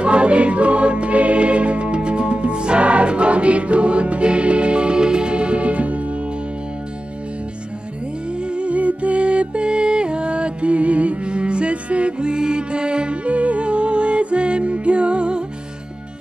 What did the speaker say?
Di tutti, servo di tutti. Sarete beati se seguite il mio esempio.